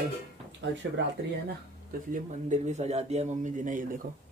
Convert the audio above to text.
आज शिवरात्रि है ना, तो इसलिए मंदिर भी सजा दिया है मम्मी जी ने, ये देखो।